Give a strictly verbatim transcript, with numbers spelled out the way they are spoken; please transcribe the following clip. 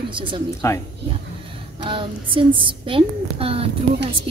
Mister Zamir. Hi. Yeah. Um, since when uh, Dhruv has been